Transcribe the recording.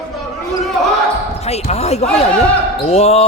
하이, 아, 이거 하이 아니야? 우와.